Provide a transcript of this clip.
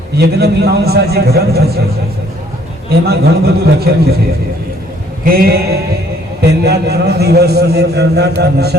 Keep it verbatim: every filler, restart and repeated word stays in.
યજ્ઞ મીમાંસા જે ગ્રંથ છે એમાં ઘણું બધું લખેલું છે કે પહેલા ત્રણ દિવસ અને ત્રણ રાત અનશન.